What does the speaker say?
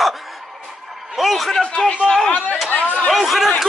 Hoger dan Combo! Hoger dan